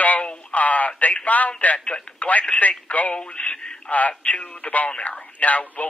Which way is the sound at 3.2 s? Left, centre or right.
Left.